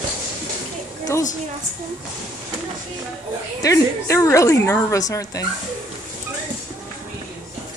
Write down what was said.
Those. They're really nervous, aren't they?